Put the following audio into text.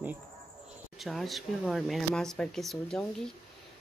में चार्ज पे और मैं नमाज़ पढ़ के सो जाऊंगी।